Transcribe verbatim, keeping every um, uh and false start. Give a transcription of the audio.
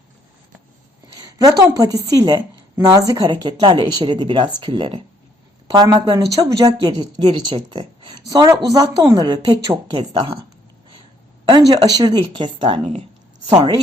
Raton patisiyle nazik hareketlerle eşeledi biraz külleri. Parmaklarını çabucak geri, geri çekti. Sonra uzattı onları pek çok kez daha. Önce aşırdı ilk kestaneyi. Sonra.